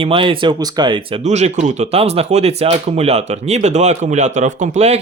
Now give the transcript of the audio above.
Піднімається, опускається. Дуже круто. Там знаходиться акумулятор. Ніби два акумулятора в комплекті.